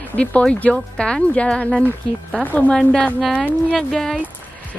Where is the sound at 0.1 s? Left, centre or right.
Centre.